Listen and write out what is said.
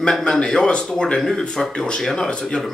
Men när jag står där nu 40 år senare så ja, då.